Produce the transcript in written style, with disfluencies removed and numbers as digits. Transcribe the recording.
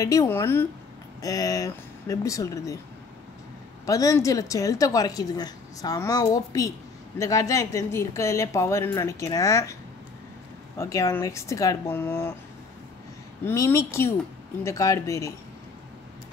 Already one எப்படி சொல்கிறது, 15 லட்சம் ஹெல்த்தை குறைக்குதுங்க. செம ஓபி. இந்த கார்டு தான் எனக்கு தெரிஞ்சு இருக்கிறதுலே பவர்னு நினைக்கிறேன். ஓகே, வாங்க நெக்ஸ்ட் கார்டு போவோம். மிமிக்யூ இந்த கார்டு பேர்.